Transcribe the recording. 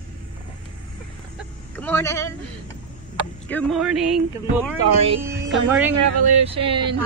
Good morning. Good morning. Good morning. Sorry. Good morning, Revolution.